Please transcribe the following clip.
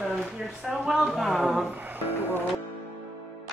You're so welcome.